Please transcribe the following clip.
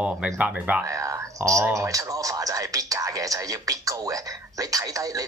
明白明白。係啊，所以唔係出 offer 就係 bid 價嘅，就係要 bid 高嘅。你睇低你。